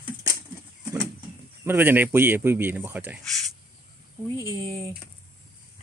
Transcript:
มันเป็นจั่งใดปุ๋ย A ปุ๋ย B นี่บ่เข้าใจ ปุ๋ย A